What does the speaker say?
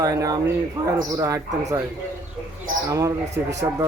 চাই না, আমি পায়ের উপরে হাঁটতাম চাই। আমার চিকিৎসার।